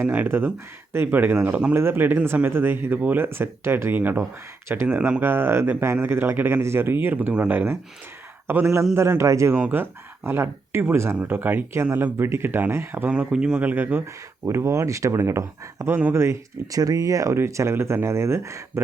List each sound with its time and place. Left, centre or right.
0.3 s speech: right
5.2 s speech: right
9.6 s speech: right
13.1 s speech: centre
13.7 s speech: right
14.4 s speech: right
16.7 s speech: right